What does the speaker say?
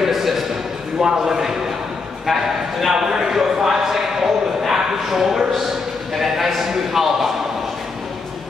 The system. We want to eliminate that. Okay? So now we're going to do a 5-second hold with active shoulders and that nice smooth hollow body.